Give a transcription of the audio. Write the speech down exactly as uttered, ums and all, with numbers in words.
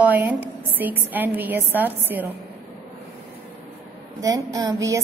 Point six and V S R zero. Then V S.